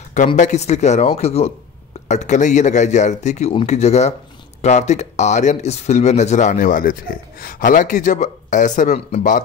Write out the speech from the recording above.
Comeback इसलिए कह रहा हूँ क्योंकि अटकलें ये लगाई जा रही थी कि उनकी जगह कार्तिक आर्यन इस फिल्म में नजर आने वाले थे। हालांकि जब ऐसे में बात